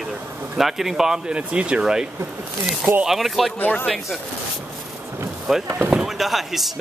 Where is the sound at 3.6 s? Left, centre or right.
Left.